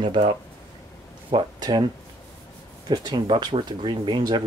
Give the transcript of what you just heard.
About, what, 10, 15 bucks worth of green beans every